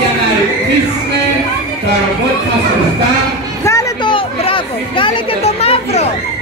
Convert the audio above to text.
Για να ρυθμίσουμε τα ρομπότ μας σωστά. Βγάλε το, μπράβο, βγάλε και το μαύρο.